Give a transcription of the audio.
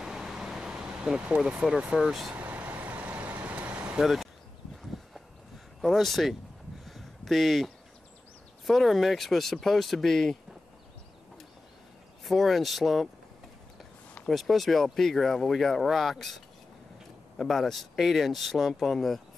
I'm gonna pour the footer first. The other. Well, let's see. The footer mix was supposed to be 4-inch slump. It was supposed to be all pea gravel. We got rocks, about a 8-inch slump on the